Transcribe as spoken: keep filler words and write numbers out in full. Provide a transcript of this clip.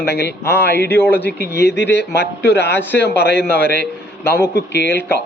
ഉണ്ടെങ്കിൽ ആ ഐഡിയോളജിക്ക് എതിരെ മറ്റൊരാശയം പറയുന്നവരെ നമുക്ക് കേൾക്കാം.